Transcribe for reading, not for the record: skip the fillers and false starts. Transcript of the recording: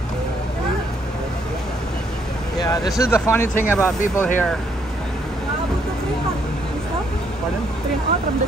Yeah, this is the funny thing about people here. Pardon? Print out from the